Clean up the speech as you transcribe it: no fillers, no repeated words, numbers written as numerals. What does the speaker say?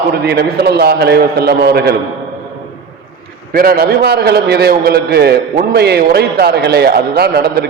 வாக்குறுதி நபி ஸல்லல்லாஹு அலைஹி வஸல்லம் அவர்களும் பிற நபிமார்களும் இதை உங்களுக்கு உண்மையை உரைத்தார்களே, அதுதான் நடந்திருக்கு.